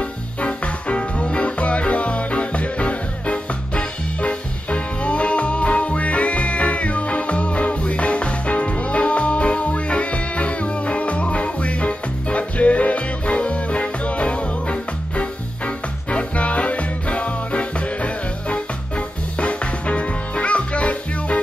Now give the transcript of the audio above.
Rude boy gonna jail. Ooh wee, ooh wee, ooh wee, ooh wee. I tell you couldn't go, but now you're gonna jail. Look at you.